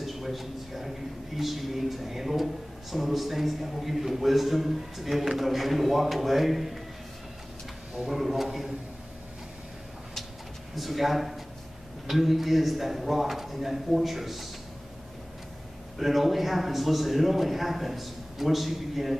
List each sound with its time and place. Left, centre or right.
0.0 s a man's voice: centre
8.0 s a man's voice: centre
10.8 s a man's voice: centre
16.0 s a man's voice: centre